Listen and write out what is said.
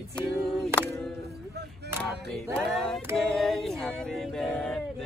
To you. Happy birthday, happy birthday.